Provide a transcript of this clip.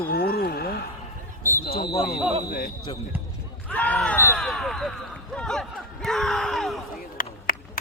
5루. 왼쪽으로 좀.